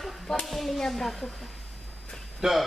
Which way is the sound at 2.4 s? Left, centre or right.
Centre.